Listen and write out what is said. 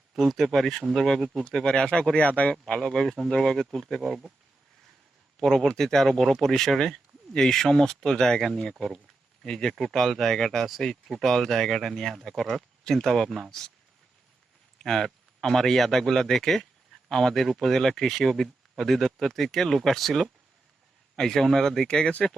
তুলতে পারি, সুন্দরভাবে তুলতে পারি। আশা করি আদা ভালোভাবে সুন্দরভাবে তুলতে পারবো। পরবর্তীতে আরও বড় পরিসরে এই সমস্ত জায়গা নিয়ে করব। এই যে টোটাল জায়গাটা আছে, এই টোটাল জায়গাটা নিয়ে আদা করার চিন্তা ভাবনা আছে। আর আমার এই আদাগুলা দেখে আমাদের উপজেলা কৃষি অধিদপ্তর থেকে লোক আসছিল, আইসা ওনারা দেখে গেছে।